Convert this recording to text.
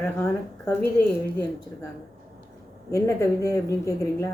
அழகான கவிதையை எழுதி அனுப்பிச்சிருக்காங்க. என்ன கவிதை அப்படின்னு கேட்குறீங்களா?